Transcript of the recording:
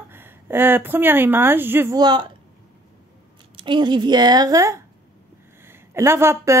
Première image, je vois une rivière, la vapeur.